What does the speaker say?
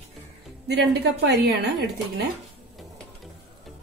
ഇത് 2 കപ്പ് അരിയാണ് എടുത്തിരിക്കുന്നത്.